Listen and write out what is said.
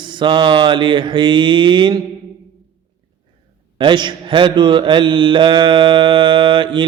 Salihin. Eşhedü en la.